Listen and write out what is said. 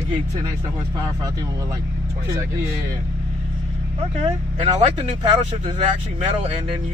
Get 10 extra horsepower for I think like 20 seconds. Yeah. Okay. And I like the new paddle shifters. They're actually metal, and then you